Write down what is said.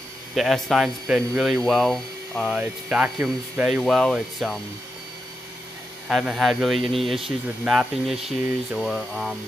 The S9's been really well. It vacuums very well. It's haven't had really any issues with mapping issues or